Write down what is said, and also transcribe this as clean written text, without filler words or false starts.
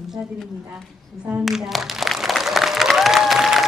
감사드립니다. 감사합니다.